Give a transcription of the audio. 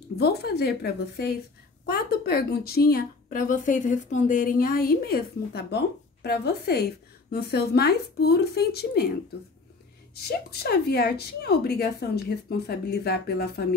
Vou fazer para vocês 4 perguntinhas para vocês responderem aí mesmo, tá bom? Para vocês, nos seus mais puros sentimentos. Chico Xavier tinha a obrigação de responsabilizar pela família?